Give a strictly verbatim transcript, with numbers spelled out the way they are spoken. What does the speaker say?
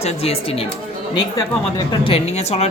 GST নিয়ে। Next দেখো, আমাদের একটা ট্রেন্ডিংয়ে চলা।